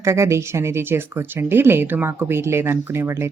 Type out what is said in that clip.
చక్కగా దీక్ష అనేది చేసుకోవచ్చండి. లేదు మాకు వీలు లేదనుకునే వాళ్ళైతే.